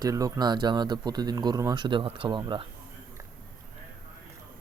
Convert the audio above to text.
লোক না যে আমাদের প্রতিদিন গরুর মাংস দিয়ে ভাত খাবো আমরা।